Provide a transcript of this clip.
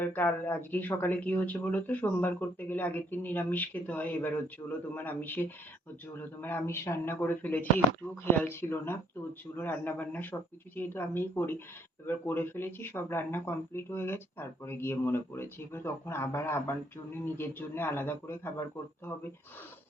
কাল আজকেই সকালে কী হয়েছে বলো তো, সোমবার করতে গেলে আগের দিন নিরামিষ খেতে হয়। এবার হচ্ছে হলো তোমার আমিষে হচ্ছে হলো তোমার আমিষ রান্না করে ফেলেছি, একটুও খেয়াল ছিল না। তো হচ্ছে হলো রান্না বান্না সব কিছু যেহেতু আমিই করি, এবার করে ফেলেছি, সব রান্না কমপ্লিট হয়ে গেছে, তারপরে গিয়ে মনে পড়েছে। এবার তখন আবার আমার জন্য নিজের জন্য আলাদা করে খাবার করতে হবে।